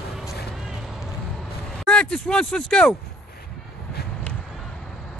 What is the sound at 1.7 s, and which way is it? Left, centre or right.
Speech, centre.